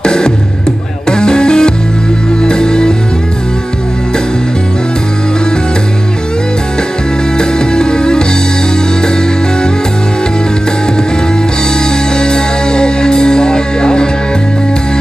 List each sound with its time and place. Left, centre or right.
0.0 s music: left
7.3 s music: left
12.2 s music: left